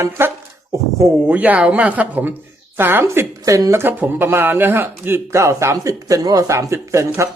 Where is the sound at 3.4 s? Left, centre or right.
Right.